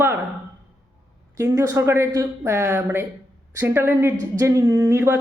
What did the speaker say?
কেন্দ্রীয় সরকারের যে মানে সেন্ট্রালের যে নির্বাচন।